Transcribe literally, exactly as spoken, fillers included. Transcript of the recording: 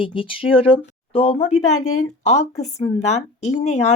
Geçiriyorum. Dolma biberlerin alt kısmından iğne yardımıyla.